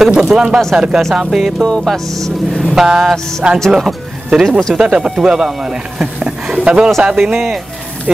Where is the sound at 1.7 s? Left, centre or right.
Centre.